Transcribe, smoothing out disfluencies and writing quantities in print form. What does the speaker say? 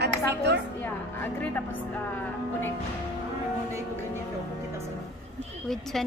Tapos, yeah, agree, tapos connect. With